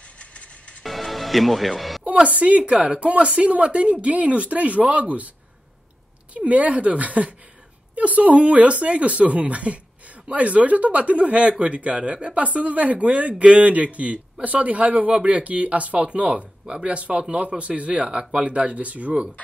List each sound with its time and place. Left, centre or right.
0.2 s music: left
0.8 s music: centre
2.2 s a woman's voice: right
6.3 s a woman's voice: right